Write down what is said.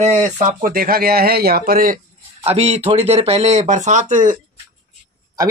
सांप को देखा गया है यहाँ पर। अभी थोड़ी देर पहले बरसात। अभी।